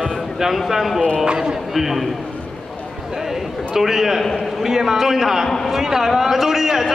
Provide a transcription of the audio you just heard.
梁山伯与朱丽叶。朱丽叶吗？祝英台。祝英台吗？朱丽叶。